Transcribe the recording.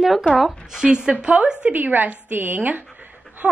Little girl. She's supposed to be resting.